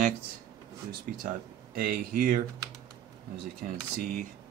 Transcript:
Connect USB type A here, as you can see.